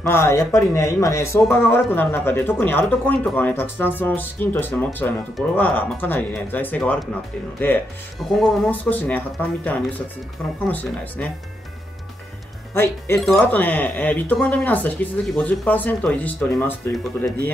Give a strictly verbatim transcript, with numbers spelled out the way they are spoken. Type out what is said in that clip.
まあ、やっぱりね、今ね、相場が悪くなる中で、特にアルトコインとかはね、たくさんその資金として持っちゃうようなところは、まあ、かなりね、財政が悪くなっているので、今後ももう少しね、破綻みたいなニュースが続くのかもしれないですね。はい。えっと、あとね、えー、ビットコインドミナンスは引き続きごじゅっパーセントを維持しておりますということで、ディー